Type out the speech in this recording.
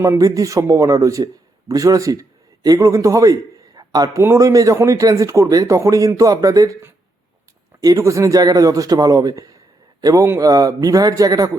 বৃদ্ধির সম্ভাবনা রয়েছে বৃষরাশির, এগুলো কিন্তু হবেই। আর 15ই মে যখনই ট্রানজিট করবে তখনই কিন্তু আপনাদের এডুকেশনের জায়গাটা যথেষ্ট ভালো হবে এবং বিবাহের জায়গাটা।